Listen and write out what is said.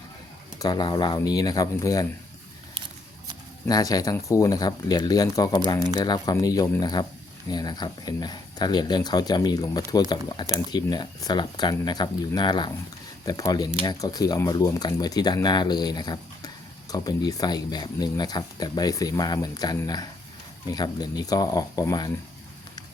ก็ราวๆนี้นะครับเพื่อนๆน่าใช้ทั้งคู่นะครับ เหรียญเลื่อนก็กำลังได้รับความนิยมนะครับเนี่ยนะครับเห็นไหมถ้าเหรียญเลื่อนเขาจะมีหลวงพ่อทวดกับอาจารย์ทิมเนี่ยสลับกันนะครับ อยู่หน้าหลัง แต่พอเหรียญเนี้ยก็คือเอามารวมกันไว้ที่ด้านหน้าเลยนะครับ ก็เป็นดีไซน์อีกแบบหนึ่งนะครับ แต่ใบเสมาเหมือนกันนะ นี่ครับเหรียญนี้ก็ออกประมาณ